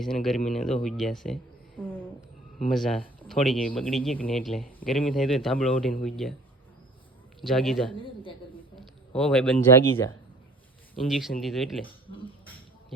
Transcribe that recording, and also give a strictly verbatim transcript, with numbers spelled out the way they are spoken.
છે ને ગરમીને તો હુઈ ગયા છે. મજા થોડીક એવી બગડી ગઈ કે નહીં, એટલે ગરમી થાય તો ધાબળો ઓઢીને હુઈ ગયા. જાગી જા હો ભાઈ બંધ, જાગી જા. ઇન્જેક્શન દીધું એટલે.